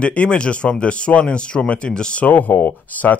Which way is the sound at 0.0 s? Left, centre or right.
Left.